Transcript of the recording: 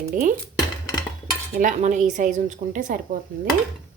ఇలా మనం ఈ సైజు ఉంచుకుంటే సరిపోతుంది.